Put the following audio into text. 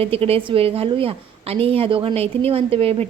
तिकडेच वेळ घालूया आणि ह्या दोघांना इथे निवांत वेळ भेटेल.